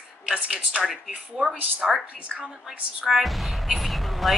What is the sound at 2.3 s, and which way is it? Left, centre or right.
Speech, centre.